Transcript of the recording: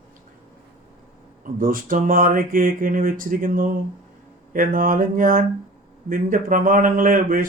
ദുഷ്ടന്മാർ എനിക്ക് കെണി വെച്ചിരിക്കുന്നു. എന്നാലും ഞാൻ നിന്റെ പ്രമാണങ്ങളെ.